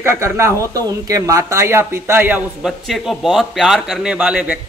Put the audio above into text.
का करना हो तो उनके माता या पिता या उस बच्चे को बहुत प्यार करने वाले व्यक्ति।